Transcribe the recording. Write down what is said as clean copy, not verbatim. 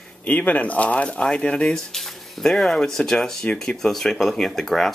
Even and odd identities, there I would suggest you keep those straight by looking at the graph.